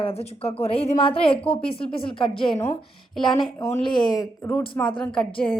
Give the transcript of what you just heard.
కదా చుక్కకూర. ఇది మాత్రం ఎక్కువ పీసులు పీసులు కట్ చేయను, ఇలానే ఓన్లీ రూట్స్ మాత్రం కట్.